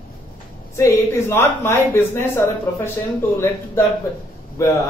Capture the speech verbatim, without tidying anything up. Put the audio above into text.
See, it is not my business or a profession to let that.